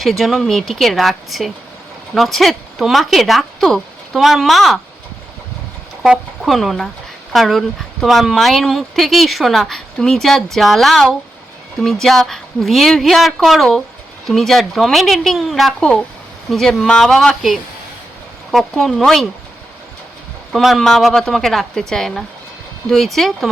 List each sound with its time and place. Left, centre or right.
0.0 s speech: centre
6.4 s speech: centre
18.8 s speech: centre
20.5 s speech: centre